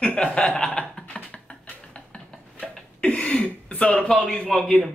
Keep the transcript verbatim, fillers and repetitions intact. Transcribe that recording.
So the police won't get involved.